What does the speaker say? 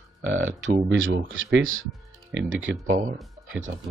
To base workspace, indicate power, hit apply.